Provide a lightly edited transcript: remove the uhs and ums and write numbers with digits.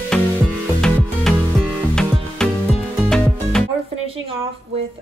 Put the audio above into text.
We're finishing off with